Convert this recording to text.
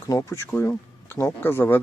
Кнопочкою. Кнопка заведення.